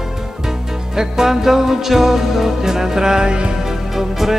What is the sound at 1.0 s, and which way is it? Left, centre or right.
Music, centre.